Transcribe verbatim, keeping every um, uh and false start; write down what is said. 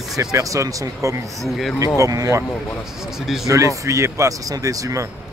Ces personnes sont comme vous et comme moi. Voilà, c'est ça, c'est des Ne les humains. Fuyez pas, ce sont des humains.